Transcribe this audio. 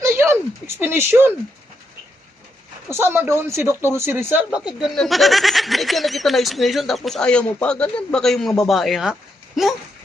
Na yun, explanation. Kasama doon si Dr. Jose Rizal, bakit ganyan ka? Binigyan na kita ng explanation tapos ayaw mo pa. Ganyan ba kayong mga babae, ha? No?